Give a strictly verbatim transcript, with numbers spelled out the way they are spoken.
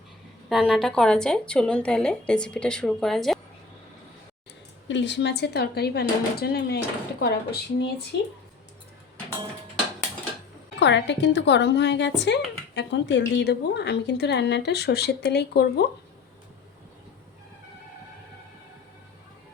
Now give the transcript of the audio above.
রান্নাটা করা যায়। চলুন তাহলে রেসিপিটা শুরু করা যায়। ইলিশ মাছের তরকারি বানানোর জন্য আমি একটা কড়া বসিয়ে নিয়েছি। কড়াটা কিন্তু গরম হয়ে গেছে, এখন তেল দিয়ে দেবো। আমি কিন্তু রান্নাটা সর্ষের তেলেই করব।